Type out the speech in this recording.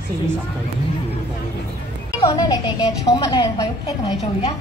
40就已經叫高嘅。希望咧你哋嘅寵物咧喺屋企同你做瑜伽。